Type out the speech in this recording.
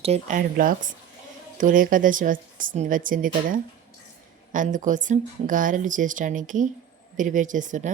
And blogs. Toli Ekadashi వచ్చింది కదా, అందుకోసం గారెలు చేయడానికి ప్రిపేర్ చేస్తున్నా.